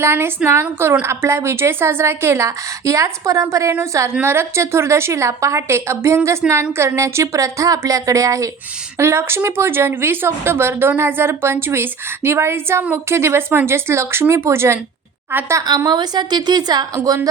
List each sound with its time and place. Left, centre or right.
0.0 s speech: right
4.1 s speech: right
9.0 s speech: right
16.6 s a woman's voice: right